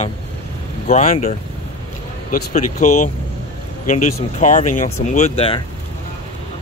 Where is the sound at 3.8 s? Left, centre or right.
Left.